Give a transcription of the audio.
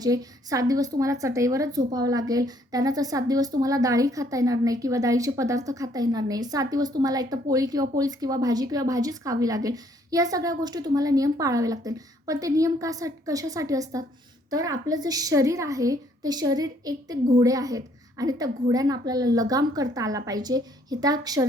7 दिवस तुम्हाला चटईवरच झोपावं लागेल. त्यानंतर 7 दिवस तुम्हाला डाळी खाता येणार नाही किंवा डाळीचे पदार्थ खाता येणार नाही. 7 दिवस तुम्हाला एक तर पोळी किंवा पोळीच किंवा भाजी किंवा भाजीच खावी लागेल. या सगळ्या गोष्टी तुम्हाला नियम पाळावे लागतील. पण ते नियम कशासाठी असतात? तर आपलं जे शरीर आहे ते शरीर एक ते घोडे आहेत आणि त्या घोड्यांना आपल्याला लगाम करता आला पाहिजे. हे त्या.